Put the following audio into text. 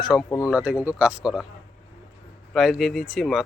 সম্পূর্ণ নাতে কিন্তু কাজ করা। প্রাইস দিয়ে দিচ্ছি।